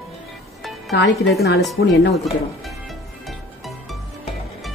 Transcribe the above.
தாளிக்கிறதுக்கு 4 ஸ்பூன் எண்ணெய் ஊற்றிக்கிறோம்.